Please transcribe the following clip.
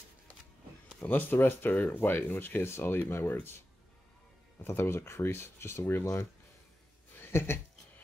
Unless the rest are white, in which case I'll eat my words. I thought that was a crease, just a weird line.